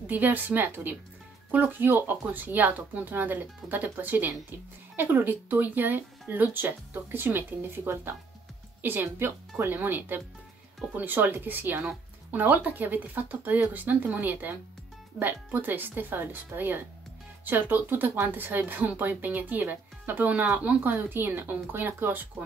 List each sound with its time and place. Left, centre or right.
0.0 s speech: right